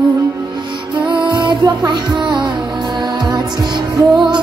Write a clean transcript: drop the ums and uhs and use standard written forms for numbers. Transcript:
I broke my heart for.